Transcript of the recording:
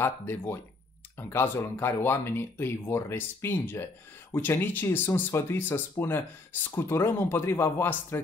De voi. În cazul în care oamenii îi vor respinge, ucenicii sunt sfătuiți să spună: scuturăm împotriva voastră.